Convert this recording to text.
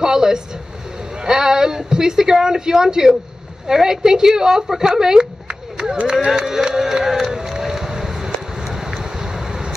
Call list. Please stick around if you want to. All right, thank you all for coming.